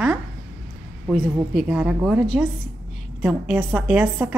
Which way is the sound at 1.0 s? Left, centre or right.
Centre.